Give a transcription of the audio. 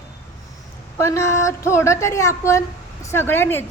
पण थोडं तरी आपण सगळ्यांनीच.